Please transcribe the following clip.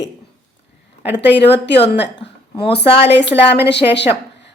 അടുത്ത 21, മൂസ അലൈഹി ഇസ്ലാമിന് ശേഷം.